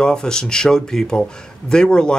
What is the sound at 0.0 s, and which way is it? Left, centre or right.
Speech, centre.